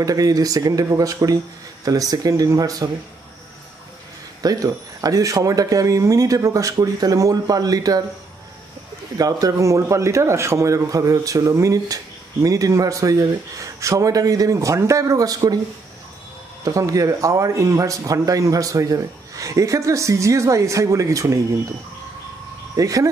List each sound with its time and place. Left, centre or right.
0.0 s a man's voice: right
4.4 s a man's voice: right
9.2 s a man's voice: right
16.6 s a man's voice: right
22.8 s a man's voice: right